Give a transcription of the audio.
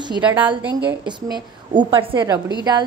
शीरा डाल देंगे, इसमें ऊपर से रबड़ी डाल।